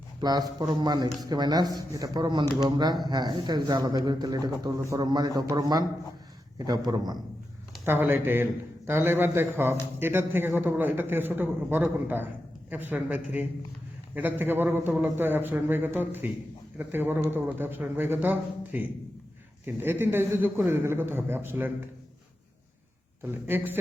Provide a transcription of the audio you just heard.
Plus পরম মান x কে minus, এটা পরম মান দিব আমরা। হ্যাঁ, এটা যদি আলাদা করি, তাহলে এটা কত হলো? পরম মান, এটাও পরম মান, এটাও পরম মান। তাহলে এটা এল। তাহলে এবার দেখো, এটার থেকে কত বলো, এটার থেকে ছোট বড় কোনটা? Epsilon by three. এটার থেকে বড় কত বলতো? এপসাইলন বাই কত? থ্রি। এটার থেকে বড় কত বলতো? এপসাইলন বাই কত? থ্রি। তিনটা, এই তিনটা যদি যোগ করে দিই, তাহলে কত হবে? এপসাইলন। তাহলে এক্স।